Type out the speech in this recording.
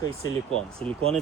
І силікон. Силікони.